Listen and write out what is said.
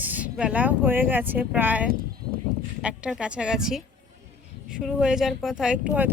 বেলা হয়ে গেছে, প্রায় 1টার কাছাকাছি শুরু হয়ে যাওয়ার কথা, একটু হয়তো।